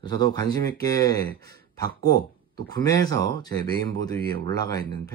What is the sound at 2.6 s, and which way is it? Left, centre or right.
Speech, centre.